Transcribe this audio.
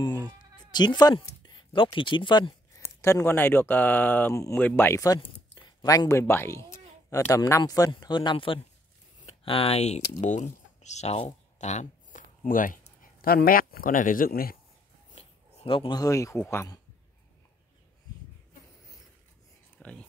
9 phân, gốc thì 9 phân. Thân con này được 17 phân, vanh 17, tầm 5 phân, hơn 5 phân. 2, 4, 6, 8, 10. Thân mét, con này phải dựng lên. Gốc nó hơi khù khoằm. Đấy.